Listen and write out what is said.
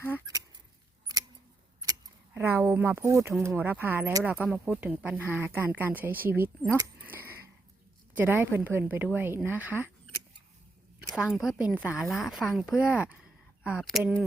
เรามาพูดถึงโหระพาแล้วเราก็มาพูดถึงปัญหาการใช้ชีวิตเนาะ จะได้เพลินๆไปด้วยนะคะ ฟังเพื่อเป็นสาระฟังเพื่อ เป็น